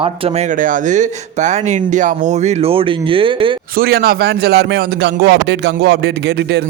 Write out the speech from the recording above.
மாற்றமே கிடையாது. Pan India movie loading. சூரியனா fans எல்லாருமே வந்து கங்குவா அப்டேட், கங்குவா அப்டேட் கேட்டுகிட்டே.